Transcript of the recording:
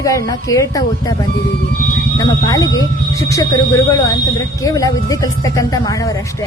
ಗಳನ್ನ ಕೇಳ್ತಾ ಓದ್ತಾ ಬಂದಿದ್ದೀವಿ. ನಮ್ಮ ಪಾಲಿಗೆ ಶಿಕ್ಷಕರು, ಗುರುಗಳು ಅಂತಂದ್ರೆ ಕೇವಲ ವಿದ್ಯೆ ಕಲಿಸ್ತಕ್ಕಂಥ ಮಾನವರಷ್ಟೇ.